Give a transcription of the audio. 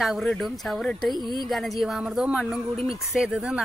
ചവറിടും. ചവറിട്ട് ഈ ഘനജീവാമൃതവും മണ്ണും കൂടി മിക്സ് ചെയ്തത്.